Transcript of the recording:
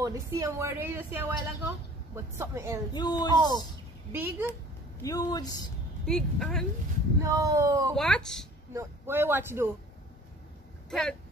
The same word you just say a while ago, but something else. Huge. Oh, big. Huge. Big and No. Watch. No. What you watch do? Tell.